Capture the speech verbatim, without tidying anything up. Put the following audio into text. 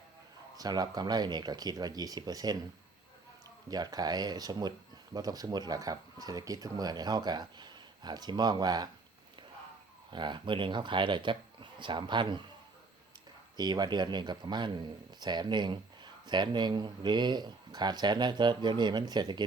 สำหรับกำไรนี่ก็คิดว่า ยี่สิบเปอร์เซ็นต์ ยอดขายสมมุติบ่ต้องสมมุติล่ะครับ เศรษฐกิจทุกมื้อนี่เฮาก็ อาจสิมองว่า อ่ามื้อหนึ่งเฮาขายได้จัก สามพัน ตีว่าเดือนหนึ่งก็ประมาณแสนหนึ่งแสนหนึ่งหรือขาดแสนนะแต่เดี๋ยวนี้มันเศรษฐกิจ